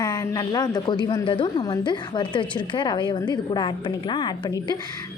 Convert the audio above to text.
நல்லா அந்த கொதி வந்ததும் நம்ம வந்து வறுத்து வச்சுருக்க ரவையை வந்து இது கூட ஆட் பண்ணிக்கலாம். ஆட் பண்ணிவிட்டு.